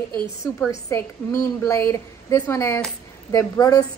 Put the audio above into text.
A super sick mean blade. This one is the Brotus